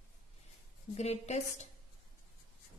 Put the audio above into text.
Greatest.